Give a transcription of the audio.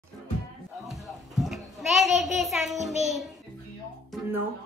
Mais les dessins animés. Non.